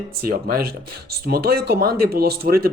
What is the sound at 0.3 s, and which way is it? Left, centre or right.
Speech, right.